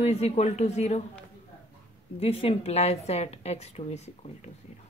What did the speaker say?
Is equal to 0. This implies that x2 is equal to 0.